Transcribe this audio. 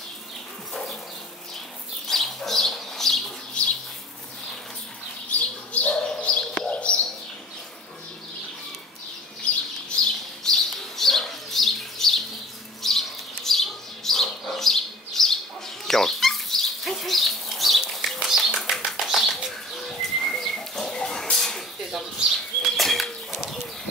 Come on.